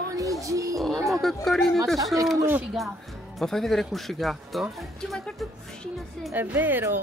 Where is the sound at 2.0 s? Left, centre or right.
Right.